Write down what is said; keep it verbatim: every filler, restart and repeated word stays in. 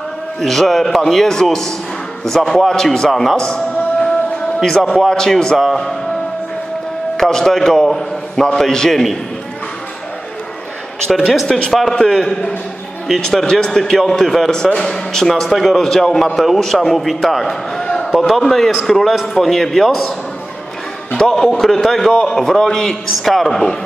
Że Pan Jezus zapłacił za nas i zapłacił za każdego na tej ziemi. czterdziesty czwarty i czterdziesty piąty werset trzynastego rozdziału Mateusza mówi tak. Podobne jest Królestwo Niebios do ukrytego w roli skarbu.